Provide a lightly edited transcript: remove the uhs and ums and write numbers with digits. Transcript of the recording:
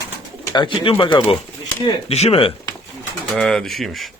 Erkek değil mi bak abi bu? Dişi. Dişi mi? He, dişiymiş.